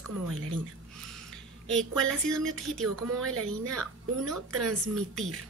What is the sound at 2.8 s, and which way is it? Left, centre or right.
A woman's voice, right.